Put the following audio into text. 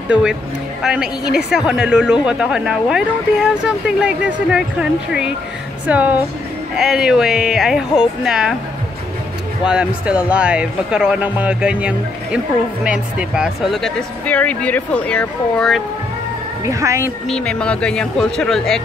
Do it. Parang naiinis ako, nalulungkot ako na, why don't we have something like this in our country? So, anyway, I hope na while I'm still alive, magkaroon ng mga ganyang improvements, diba? So, look at this very beautiful airport. Behind me, may mga ganyang cultural.